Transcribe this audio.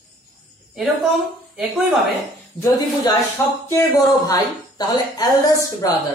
এরকম একইভাবে যদি বোঝায় সবচেয়ে বড় ভাই, তাহলে এল্ডেস্ট ব্রাদার।